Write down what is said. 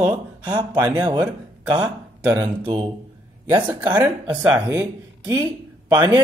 हा पाण्यावर का तरंगतो? याचं कारण असं आहे की पाण्या.